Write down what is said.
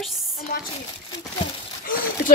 I'm watching it. It's